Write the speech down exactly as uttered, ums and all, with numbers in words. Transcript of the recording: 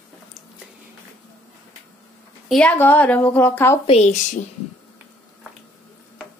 E agora eu vou colocar o peixe.